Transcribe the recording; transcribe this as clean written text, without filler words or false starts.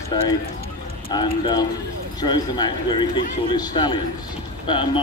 Day and drove them out where he keeps all his stallions. About a